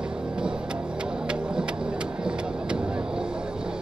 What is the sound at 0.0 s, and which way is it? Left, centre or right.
Vehicle, centre.